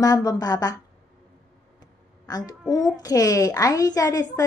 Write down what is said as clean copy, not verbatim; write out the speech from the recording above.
엄마 한번 봐봐. 오케이. 아이, 잘했어요.